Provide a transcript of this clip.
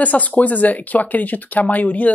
Essas coisas é que eu acredito que a maioria